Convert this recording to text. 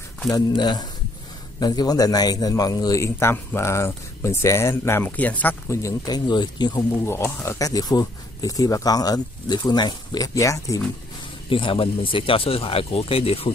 Nên cái vấn đề này nên mọi người yên tâm, và mình sẽ làm một cái danh sách của những cái người chuyên thu mua gỗ ở các địa phương. Thì khi bà con ở địa phương này bị ép giá thì liên hệ mình sẽ cho số điện thoại của cái địa phương.